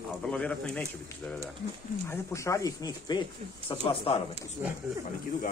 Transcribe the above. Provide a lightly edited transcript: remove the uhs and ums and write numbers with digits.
Ali vrlo vjerojatno i neće biti iz DVD-a. Ajde pošalji ih njih pet sa dva stara nek su. Pa nek idu.